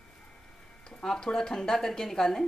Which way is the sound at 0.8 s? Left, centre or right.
Centre.